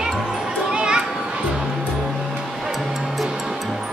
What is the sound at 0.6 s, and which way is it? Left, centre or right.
Children playing, centre.